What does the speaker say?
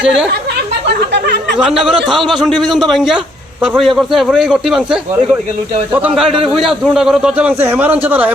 রান্না করে থাল বাসন ডিভিশন তো ভাঙ্গিয়া তারপরে ইয়ে করছে, এরপরে এই ঘরটি ভাঙছে। প্রথম গাড়িটারে ফুইরা দুটা করে দরজা ভাঙছে, হেমার আনছে তারা।